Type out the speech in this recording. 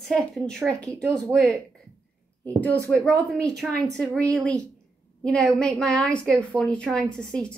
Tip and trick, it does work. It does work. Rather than me trying to really, you know, make my eyes go funny trying to see to